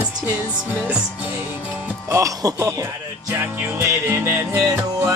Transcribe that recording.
His mistake. Oh. He had ejaculated and hit.